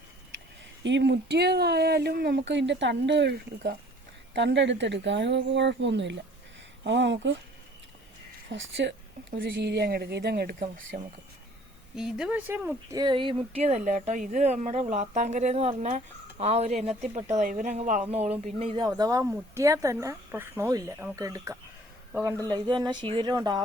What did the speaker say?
ഈ മുറ്റിയതായാലും നമുക്ക് ഇതിന്റെ തണ്ട് എടുക്കാം, തണ്ടെടുത്തെടുക്കാം, അതിനൊക്കെ കുഴപ്പമൊന്നുമില്ല. അപ്പോൾ നമുക്ക് ഫസ്റ്റ് ഒരു ചീര അങ്ങ് എടുക്കാം, ഇതങ്ങ് എടുക്കാം ഫസ്റ്റ് നമുക്ക്. ഇത് പക്ഷേ മുറ്റിയതല്ല കേട്ടോ, ഇത് നമ്മുടെ വ്ളാത്താങ്കര എന്ന് പറഞ്ഞ ആ ഒരു ഇനത്തിൽപ്പെട്ടതാണ്. ഇവനങ്ങ് വളർന്നോളും. പിന്നെ ഇത് അഥവാ മുറ്റിയാൽ തന്നെ പ്രശ്നവും ഇല്ല, നമുക്ക് എടുക്കാം. അപ്പോൾ കണ്ടല്ലോ, ഇത് തന്നെ ശീലമുണ്ട്.